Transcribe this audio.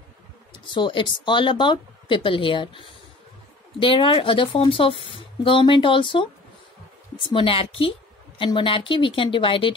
So it's all about people here. There are other forms of government also. It's monarchy, and monarchy we can divide it